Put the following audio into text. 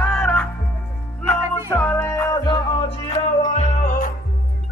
너무 설레어서 어지러워요.